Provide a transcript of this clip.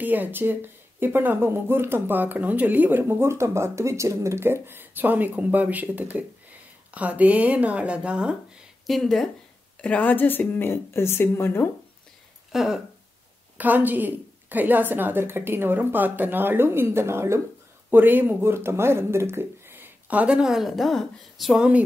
கட்டியாச்சு, இப்போ நம்ம முகூர்த்தம் பார்க்கணும்னு சொல்லி இவர் முகூர்த்தம் பார்த்து வச்சிருந்திருக்கார் சுவாமி கும்பாபிஷேகத்துக்கு. அதே நாளை தான் இந்த ராஜசிம்மனும் காஞ்சி கைலாசநாதர் கட்டினவரும் பார்த்த நாளும் இந்த நாளும் ஒரே முகூர்த்தமாக இருந்திருக்கு. அதனால தான் சுவாமி